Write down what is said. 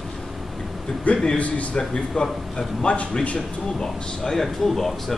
The good news is that we've got a much richer toolbox, AI toolbox, that